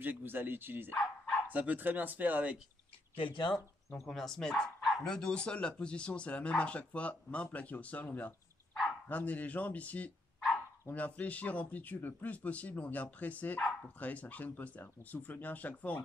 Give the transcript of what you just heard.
Que vous allez utiliser. Ça peut très bien se faire avec quelqu'un. Donc on vient se mettre le dos au sol, la position c'est la même à chaque fois, main plaquée au sol, on vient ramener les jambes ici, on vient fléchir amplitude le plus possible, on vient presser pour travailler sa chaîne postérieure. On souffle bien à chaque fois, on